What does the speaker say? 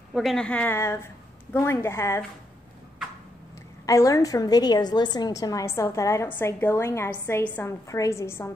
We're going to have, I learned from videos listening to myself that I don't say going, I say some crazy something.